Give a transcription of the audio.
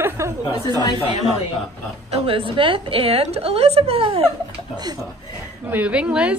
This is my family. Elizabeth and Elizabeth. Moving Liz.